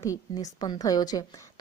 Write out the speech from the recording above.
નિષ્પન્ન થયો છે.